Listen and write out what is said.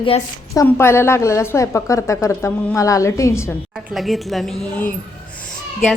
Gas संपायला लागलेला स्वयंपाक करता करता, मग मला आलं टेन्शन. बाटला घेतला मी गॅस.